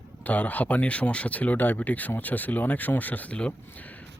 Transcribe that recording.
তার হাঁপানির সমস্যা ছিল, ডায়াবেটিক সমস্যা ছিল, অনেক সমস্যা ছিল।